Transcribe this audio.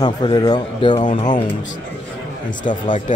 Comfort of their own homes and stuff like that.